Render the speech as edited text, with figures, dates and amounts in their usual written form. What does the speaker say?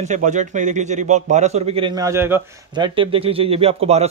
से बजट में देख लीजिए रिबॉक 1200 रुपये की रेंज में आ जाएगा। रेड टेप देख लीजिए, ये भी आपको 1200।